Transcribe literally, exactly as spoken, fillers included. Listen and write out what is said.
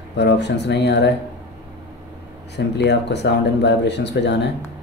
पर ऑप्शंस नहीं आ रहा है। सिंपली आपको sound and vibrations पे जाना है।